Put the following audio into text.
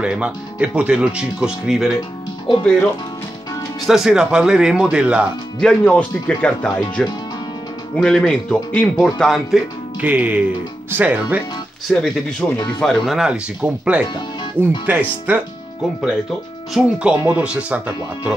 Problema e poterlo circoscrivere, ovvero stasera parleremo della Diagnostic Cartage, un elemento importante che serve se avete bisogno di fare un'analisi completa, un test completo su un Commodore 64.